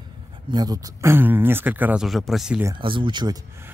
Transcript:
Меня тут несколько раз уже просили озвучивать.